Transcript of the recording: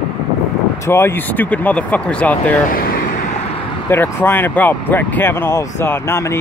To all you stupid motherfuckers out there that are crying about Brett Kavanaugh's nominee.